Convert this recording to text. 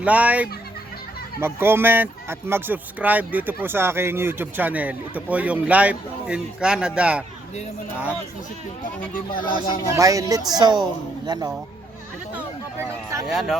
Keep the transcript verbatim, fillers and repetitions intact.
Live, mag-comment at mag-subscribe dito po sa aking YouTube channel. Ito po yung Life in Canada. Hindi naman Ah. nakakabot ng sipinta kung hindi maalaga ang May litson. Yan o. Ah, ayan o.